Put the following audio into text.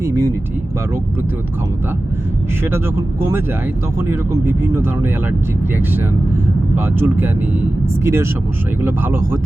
Immunity বা রোগ প্রতিরোধ ক্ষমতা, সেটা যখন কমে যায় তখন এরকম বিভিন্ন ধরনের অ্যালার্জিক রিয়াকশন বা চুলকানি, স্কিনের সমস্যা, এগুলো ভালো হতে।